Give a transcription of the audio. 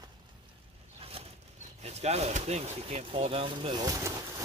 It's got a thing so you can't fall down the middle.